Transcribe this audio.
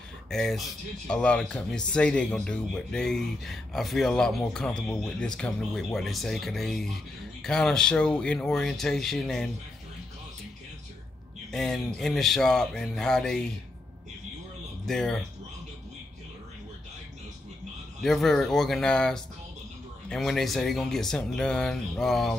as a lot of companies say they're gonna do, but I feel a lot more comfortable with this company with what they say, because they kind of show in orientation and in the shop and how they're very organized. And when they say they're gonna get something done,